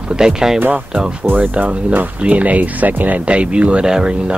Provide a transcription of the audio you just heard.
But they came off though for it though, you know, being a second at debut or whatever, you know.